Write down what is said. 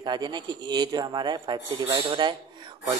दिखा दिया ना कि ए जो हमारा है 5 से डिवाइड हो रहा है और।